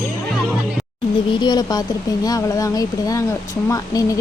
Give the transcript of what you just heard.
இந்த வீடியோவில் பார்த்துருப்பீங்க. அவ்வளோதாங்க. இப்படி தான் நாங்கள் சும்மா நின்று.